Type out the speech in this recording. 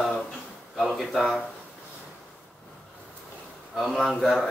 Kalau kita melanggar